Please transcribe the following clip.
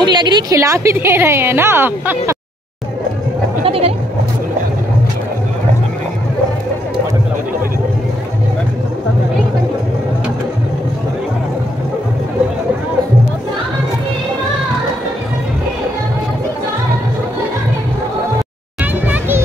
भूख लग रही, खिला भी दे रहे हैं ना। कितना दे रहे?